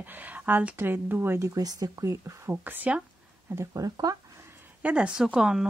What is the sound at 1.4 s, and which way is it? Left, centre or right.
Speech, right.